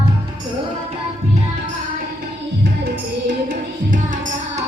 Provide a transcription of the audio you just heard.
త్రోవ తప్పిన వారిని సరిచేయును నీ మాట.